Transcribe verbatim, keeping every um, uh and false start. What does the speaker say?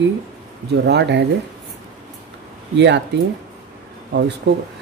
जो रॉड है जो ये आती हैं और इसको।